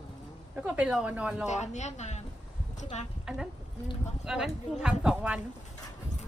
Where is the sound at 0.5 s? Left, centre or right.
Centre.